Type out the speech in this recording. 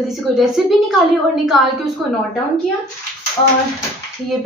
से कोई रेसिपी निकाली और निकाल के उसको नोट डाउन किया। और ये।